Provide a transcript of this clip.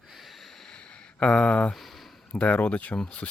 Де родичам,